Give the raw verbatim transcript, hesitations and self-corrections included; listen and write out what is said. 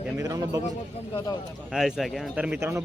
या मित्रांनो बघू. बहुत कम ज्यादा होता है. ऐसा क्या? तर मित्रांनो.